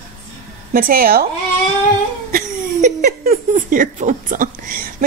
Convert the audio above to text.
Mateo? Earphones on.